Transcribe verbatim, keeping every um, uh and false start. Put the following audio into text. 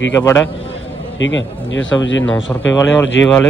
का बड़ा है, ठीक है। ये सब ये नौ सौ रुपये वाले और ये वाले।